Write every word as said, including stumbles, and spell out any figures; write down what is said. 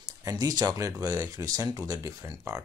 And these chocolate were actually sent to the different parts.